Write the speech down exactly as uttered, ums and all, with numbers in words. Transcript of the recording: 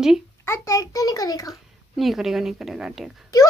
जी। Attack तो नहीं करेगा? नहीं करेगा, नहीं करेगा अटैक। क्यों?